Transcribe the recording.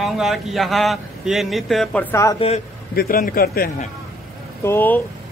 आऊँगा कि यहाँ ये नित्य प्रसाद वितरण करते हैं। तो।